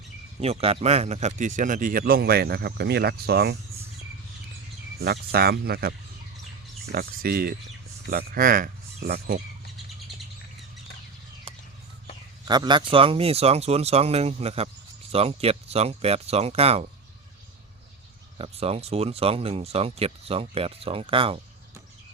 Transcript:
มีโอกาสมานะครับที่เซียนนาดีเฮ็ดลงไว้นะครับก็มีหลัก2หลัก3นะครับ หลัก4หลัก5หลัก6ครับหลัก2มี2021นะครับ27 28 29ครับ20 21 27 28 29